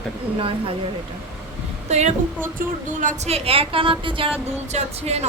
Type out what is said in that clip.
টাকা। 9,000 এটা। তো এরকম প্রচুর দুল আছে। এক আনাতে যারা দুল চাচ্ছেন।